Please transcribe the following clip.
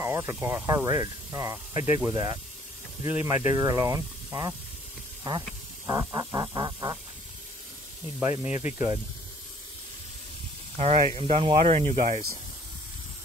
Oh, it's a hard ridge. Oh, I dig with that. Would you leave my digger alone? Huh? Huh? He'd bite me if he could. All right, I'm done watering you guys.